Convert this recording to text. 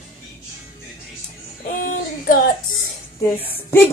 And we've got this big